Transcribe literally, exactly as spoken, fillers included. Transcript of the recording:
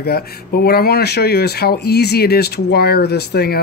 That. But what I want to show you is how easy it is to wire this thing up.